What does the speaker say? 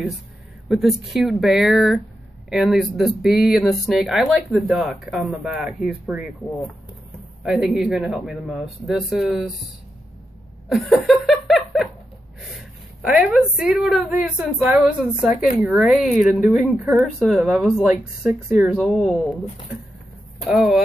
With this cute bear and this bee and the snake. I like the duck on the back. He's pretty cool. I think he's going to help me the most. This is... I haven't seen one of these since I was in second grade and doing cursive. I was like 6 years old. Oh,